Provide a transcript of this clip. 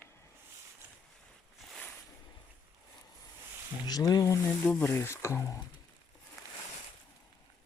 Можливо, не добризкав.